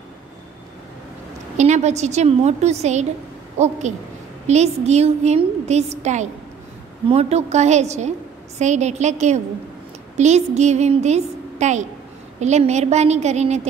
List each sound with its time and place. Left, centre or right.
1.6 s a woman's voice: right